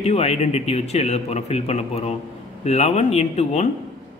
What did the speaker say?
Identity வச்சு எழுத போகிறோம், ஃபில் பண்ண போகிறோம். 11 into 1.